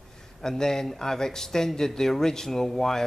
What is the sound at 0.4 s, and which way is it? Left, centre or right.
Speech, centre.